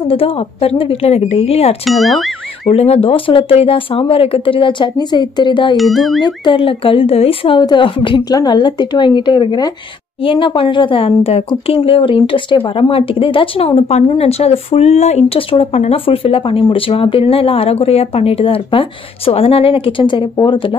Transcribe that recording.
வந்ததோ அப்போ இருந்து வீட்டில் எனக்கு டெய்லி அர்ச்சனை தான். ஒழுங்காக தோசை சுட தெரியுதா, சாம்பார் வைக்க தெரியுதா, சட்னி செய்ய தெரியுதா, எதுவுமே தெரில, கழுத வயசு ஆகுது அப்படின்ட்டுலாம் நல்லா திட்டு வாங்கிட்டே இருக்கிறேன். என்ன பண்ணுறது, அந்த குக்கிங்லேயே ஒரு இன்ட்ரெஸ்ட்டே வரமாட்டேங்குது. ஏதாச்சும் நான் ஒன்று பண்ணணும்னு நினச்சா அதை ஃபுல்லாக இன்ட்ரெஸ்ட்டோட பண்ணேன்னா ஃபுல்ஃபில்லாக பண்ணி முடிச்சிடுவேன். அப்படி இல்லைன்னா எல்லாம் அரைகுறையாக பண்ணிட்டு தான் இருப்பேன். ஸோ அதனாலே நான் கிச்சன் சைடே போகிறதில்ல.